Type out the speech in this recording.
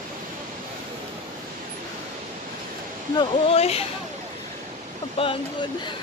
Nooy. Kapagod.